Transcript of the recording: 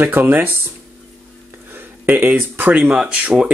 Click on this. It is pretty much, or